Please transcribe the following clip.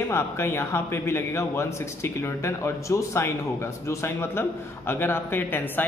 आपका यहाँ पे भी लगेगा 160 किलोन्यूटन। और जो साइन होगा, जो साइन मतलब अगर आपका ये टेंसाइल